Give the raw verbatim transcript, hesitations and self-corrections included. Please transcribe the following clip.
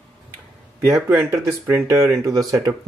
We have to enter this printer into the setup.